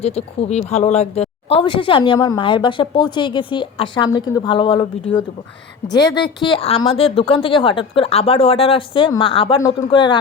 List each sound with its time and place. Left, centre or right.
0.0 s speech: left